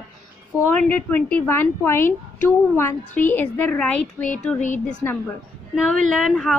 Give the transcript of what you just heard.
421.213 is the right way to read this number. Now we learn how